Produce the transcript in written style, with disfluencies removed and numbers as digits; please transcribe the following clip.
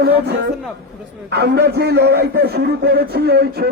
আমরা যে লড়াইটা শুরু করেছি ওই।